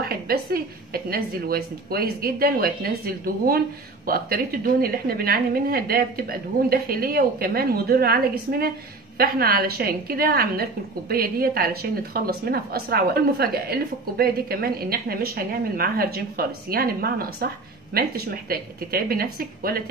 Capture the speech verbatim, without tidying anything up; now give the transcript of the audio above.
واحد بس هتنزل وزن كويس جدا وهتنزل دهون، واكتريه الدهون اللي إحنا بنعاني منها ده بتبقى دهون داخلية وكمان مضرة على جسمنا. فإحنا علشان كده عملنا لكم الكوباية ديت علشان نتخلص منها في أسرع وقت. المفاجأة اللي في الكوباية دي كمان ان إحنا مش هنعمل معاها رجيم خالص، يعني بمعنى أصح ما انتش محتاجه تتعبي نفسك ولا.